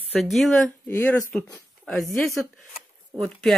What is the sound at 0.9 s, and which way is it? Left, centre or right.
Speech, left.